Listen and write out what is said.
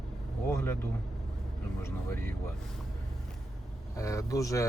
Огляду можна варіювати. Дуже.